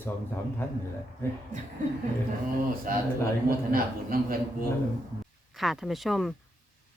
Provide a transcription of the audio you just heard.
2-3 พันนี่แหละ โอ้สาธุอนุโมทนาบุญน้ำเพิ่นปู ค่ะท่านผู้ชม